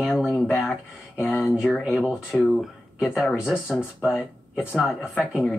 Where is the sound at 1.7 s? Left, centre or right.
Centre.